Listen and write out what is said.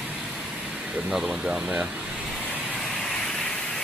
Got another one down there.